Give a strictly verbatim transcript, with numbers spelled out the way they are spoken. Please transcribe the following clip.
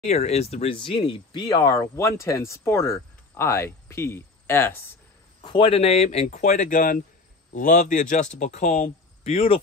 Here is the Rizzini B R one ten Sporter I P S. Quite a name and quite a gun. Love the adjustable comb. Beautiful.